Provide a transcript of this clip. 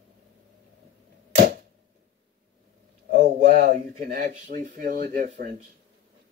Oh wow, you can actually feel a difference.